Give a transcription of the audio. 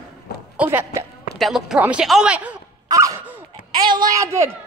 Oh, that looked promising. Oh my! It landed!